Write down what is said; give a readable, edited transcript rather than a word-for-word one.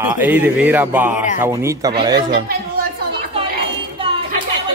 Ey, de veras, va, está bonita para eso.